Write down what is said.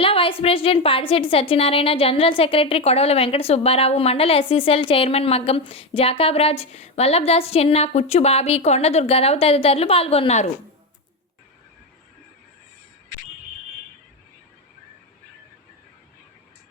జిల్లా vice president Padisetti Satyanarayana, general secretary Kodavala Venkata Subbarao, మండల SC cell chairman మగ్గం జాకాబ్రాజ్, వల్లభదాస్ చిన్న, కుచ్చు బాబీ, కొండ దుర్గారావు తదితరులు పాల్గొన్నారు.